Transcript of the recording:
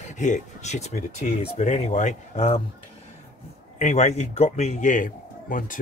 Yeah, shits me to tears. But anyway, he got me, yeah, 1, 2.